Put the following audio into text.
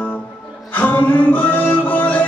हम।